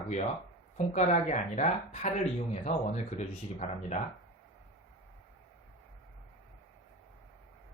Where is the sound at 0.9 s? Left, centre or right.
Left.